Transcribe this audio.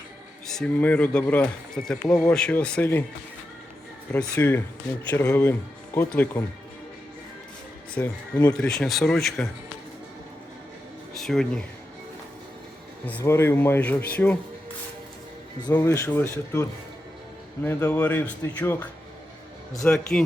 Всім миру, добра та тепла в вашій оселі. Працюю над черговим котликом. Це внутрішня сорочка. Сьогодні зварив майже всю. Залишилося тут, не доварив стичок. Закінчив.